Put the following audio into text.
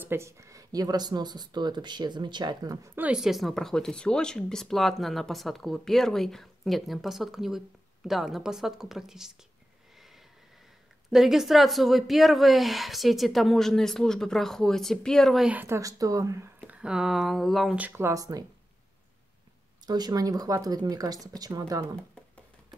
25 евро сноса стоит, вообще замечательно. Ну, естественно, вы проходите всю очередь бесплатно, на посадку вы первый. Нет, не на посадку не вы. Да, на посадку практически. На регистрацию вы первые, все эти таможенные службы проходите первой, так что lounge классный. В общем, они выхватывают, мне кажется, по чемоданам.